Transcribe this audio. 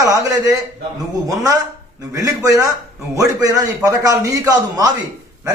ఆగలేదే. నువ్వు ఉన్నా, నువ్వు వెళ్ళిపోయినా, నువ్వు ఓడిపోయినా నీ పథకాలు నీ కాదు మావి.